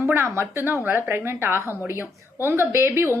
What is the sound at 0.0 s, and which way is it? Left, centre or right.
A woman's voice, right.